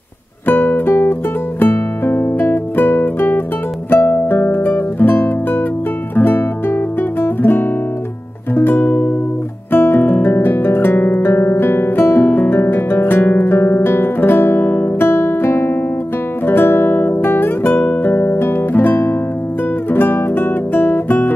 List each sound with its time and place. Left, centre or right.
0.5 s music: left
1.6 s guitar: left
3.9 s music: left
6.1 s guitar: left
8.5 s music: left
9.7 s guitar: left
19.9 s music: left